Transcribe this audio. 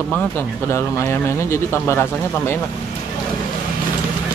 Banget kan ke dalam ayamnya ini, jadi tambah rasanya tambah enak.